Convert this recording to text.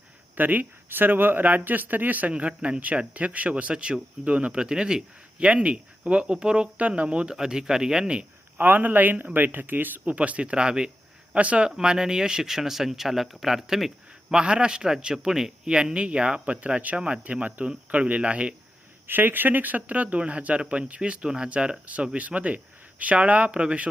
तरी सर्व राज्यस्तरीय संघटनांचे अध्यक्ष व सचिव, दोन प्रतिनिधी यांनी व उपरोक्त नमूद अधिकारी यांनी ऑनलाईन बैठकीस उपस्थित राहावे, असं माननीय शिक्षण संचालक प्राथमिक, महाराष्ट्र राज्य, पुणे यांनी या पत्राच्या माध्यमातून कळविलेलं आहे. शैक्षणिक सत्र 2025-2026मध्ये शाळा प्रवेश.